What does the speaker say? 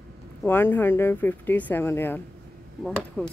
157 रियाल। बहुत खूबसूरत।